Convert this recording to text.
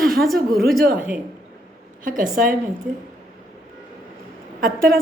हा जो गुरु जो आहे हा कसा आहे माहिती आहे? आत्ता.